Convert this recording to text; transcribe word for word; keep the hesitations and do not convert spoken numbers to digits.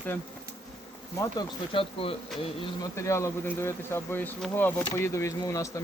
Маток спочатку е, із матеріалу будемо дивитися або із свого, або поїду візьму, у нас там.